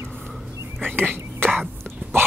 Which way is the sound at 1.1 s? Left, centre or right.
Right.